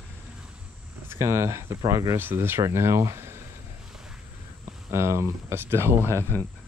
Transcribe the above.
That's kind of the progress of this right now. I still haven't